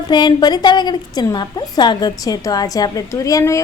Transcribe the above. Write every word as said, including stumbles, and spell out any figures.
Friend, પરિતા વેગડ કિચનમાં આપનું સ્વાગત છે. તો આજે આપણે તુરિયાનો